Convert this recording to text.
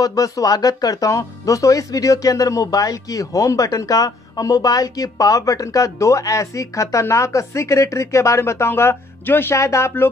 बहुत बहुत स्वागत करता हूं। दोस्तों इस वीडियो के अंदर मोबाइल की होम बटन का और मोबाइल की पावर बटन का दो ऐसी खतरनाक सीक्रेट ट्रिक के बारे में बताऊंगा जो शायद आप लोग